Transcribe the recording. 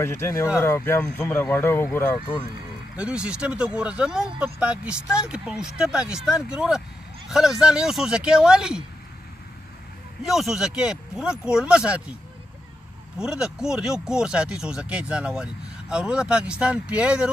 بجټین یې وګوره، بیا هم څومره واړه وګوره ټول. د دوی سیستم ته ګوره. زمونږ په پاکستان کې، په اوشته پاکستان کې وروره، خلک ځان له یو سوزکې والي، یو سوزکې پوره کولمه ساتي، پوره د کور یو کور ساتي، سوزکې ځان له والي. او وروره پاکستان پیای دی.